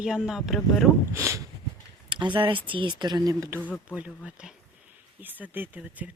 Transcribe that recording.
Я приберу, а зараз з цієї сторони буду виполювати і садити оцих.